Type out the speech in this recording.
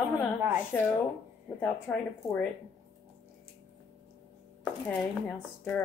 I'm gonna show without trying to pour it. Okay, now stir.